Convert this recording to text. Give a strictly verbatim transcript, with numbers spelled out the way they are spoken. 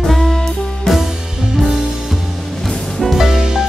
(no speech)